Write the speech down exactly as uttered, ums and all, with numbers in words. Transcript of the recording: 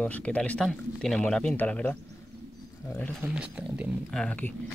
¿Qué tal están? Tienen buena pinta, la verdad. A ver, ¿dónde están? Tienen... Ah, aquí.